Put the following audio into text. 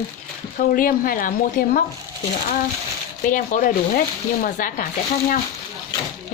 khâu liêm hay là mua thêm móc thì nó bên em có đầy đủ hết, nhưng mà giá cả sẽ khác nhau.